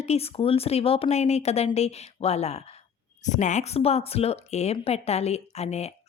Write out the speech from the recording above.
Schools reopen అయినాయి కదండి, వాళ్ళ స్నాక్స్ బాక్స్లో ఏం పెట్టాలి అనే.